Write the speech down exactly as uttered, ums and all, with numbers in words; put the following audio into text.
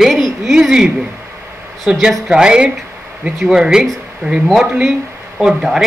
Very easy way. So just try it with your rigs remotely or directly.